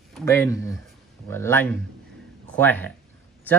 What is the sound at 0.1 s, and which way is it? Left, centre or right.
Speech, centre.